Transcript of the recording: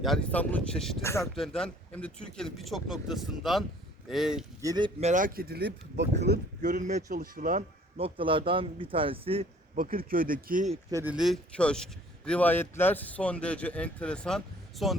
Yani İstanbul'un çeşitli semtlerinden hem de Türkiye'nin birçok noktasından gelip merak edilip bakılıp görünmeye çalışılan noktalardan bir tanesi Bakırköy'deki Perili Köşk. Rivayetler son derece enteresan, son